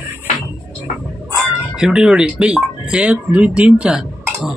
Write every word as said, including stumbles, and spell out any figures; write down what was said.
Fifty fifty ଭାଇ, ଏକ, ଦୁଇ, ତିନି, ଚାରି। ହଁ।